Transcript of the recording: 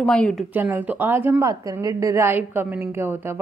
To my YouTube channel. तो आज हम बात करेंगे डिराइव का मीनिंग क्या होता है।